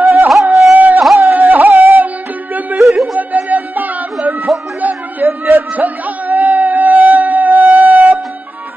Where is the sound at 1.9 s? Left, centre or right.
Right.